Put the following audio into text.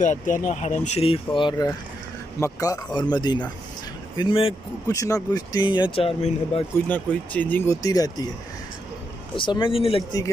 आते हैं ना हरम शरीफ और मक्का और मदीना, इनमें कुछ ना कुछ 3 या 4 महीने बाद कुछ ना कुछ चेंजिंग होती रहती है, तो समझ ही नहीं लगती कि।